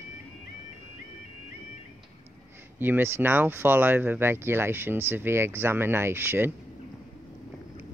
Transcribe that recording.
You must now follow the regulations of the examination.